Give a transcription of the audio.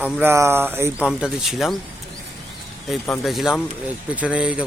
আমরা এই পাম্পটাতে ছিলাম, পেছনে এই।